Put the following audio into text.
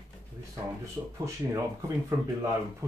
This time I'm just sort of pushing it up, I'm coming from below and